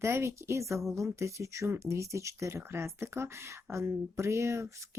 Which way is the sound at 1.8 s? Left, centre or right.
Right.